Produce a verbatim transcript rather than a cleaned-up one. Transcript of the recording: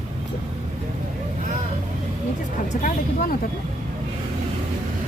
याच्याच खालचं काढलं की दोन होतात ना.